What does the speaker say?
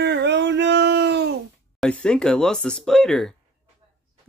Oh no! I think I lost the spider.